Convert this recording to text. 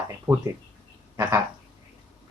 เนี่ยพูดถึง นะครับ